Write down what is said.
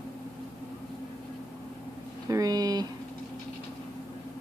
3,